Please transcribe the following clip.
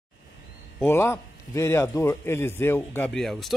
Olá, vereador Eliseu Gabriel. Estou